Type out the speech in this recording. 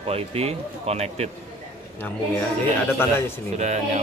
Quality connected. Nyambung ya. Jadi ada tandanya sini. Sudah.